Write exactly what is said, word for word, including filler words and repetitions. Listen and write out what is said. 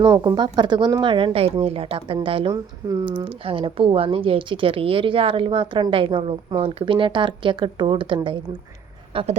നോക്കുമ്പോൾ അപ്പുറത്തേക്കൊന്നും മഴ ഉണ്ടായിരുന്നില്ല കേട്ടോ. അപ്പം എന്തായാലും അങ്ങനെ പോവാമെന്ന് വിചാരിച്ച് ചെറിയൊരു ചാറൽ മാത്രമേ ഉണ്ടായിരുന്നുള്ളൂ. മോൻക്ക് പിന്നെ ടർക്കിയൊക്കെ ഇട്ട് കൊടുത്തിട്ടുണ്ടായിരുന്നു. അപ്പോൾ.